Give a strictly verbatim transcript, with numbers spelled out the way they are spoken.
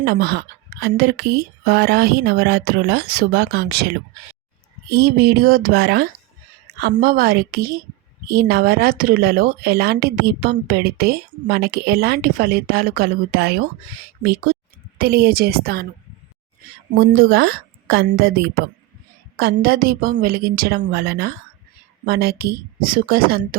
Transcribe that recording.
నమః. అందరికీ వారాహి నవరాత్రుల శుభాకాంక్షలు. ఈ వీడియో ద్వారా అమ్మవారికి ఈ నవరాత్రులలో ఎలాంటి దీపం పెడితే మనకి ఎలాంటి ఫలితాలు కలుగుతాయో మీకు తెలియజేస్తాను. ముందుగా కందదీపం. కందదీపం వెలిగించడం వలన మనకి సుఖ సంతో.